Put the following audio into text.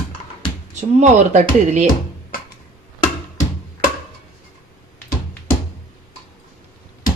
சும்மா ஒரு தட்டு இதுலேயே.